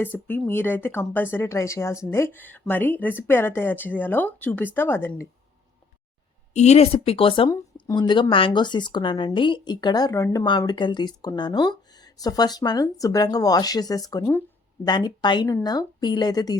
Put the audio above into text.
Recipe మీరైతే compulsory try చేయాల్సిందే. మరి రెసిపీ ఎలా తయారు చేయాలో చూపిస్తా వదండి. ఈ రెసిపీ కోసం ముందుగా మ్యాంగోస్ తీసుకున్నానండి. ఇక్కడ 2 మామిడికాయలు తీసుకున్నాను. సో ఫస్ట్ మనం శుభ్రంగా వాష్ చేసేసుకొని దాని పైనున్న పీల్ అయితే.